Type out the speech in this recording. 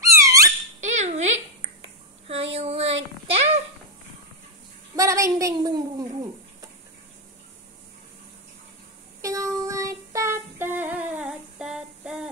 How you like that? Bada bing bing boom boom boom. You know like that, that, that, that.